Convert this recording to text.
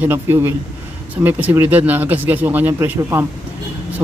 Ng fuel. So may posibilidad na gasgas yung kanyang pressure pump. So